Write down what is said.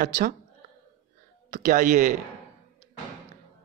अच्छा, तो क्या ये